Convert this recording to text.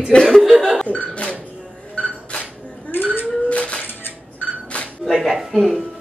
Like that.